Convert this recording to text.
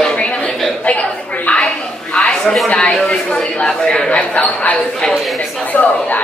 Like I could have died easily last round. I was totally expecting myself to die.